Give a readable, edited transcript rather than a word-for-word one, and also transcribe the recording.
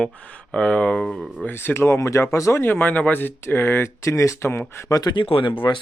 світловому діапазоні, маю на увазі тінистому. У мене тут ніколи не буває.